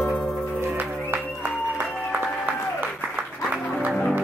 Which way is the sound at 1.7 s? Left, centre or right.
Right.